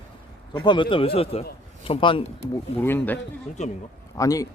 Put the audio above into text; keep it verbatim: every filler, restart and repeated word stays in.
전판 몇 대 몇이었어요? 전판 모, 모르겠는데. 동점인가? 아니.